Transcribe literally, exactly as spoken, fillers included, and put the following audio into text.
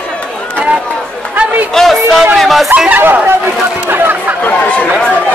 Amico Oh, Sabri, ma sei qua? Amico mio.